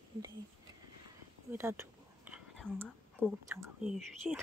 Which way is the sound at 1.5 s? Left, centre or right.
Centre.